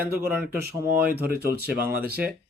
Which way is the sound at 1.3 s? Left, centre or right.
Right.